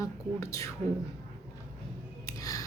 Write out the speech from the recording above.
করছো।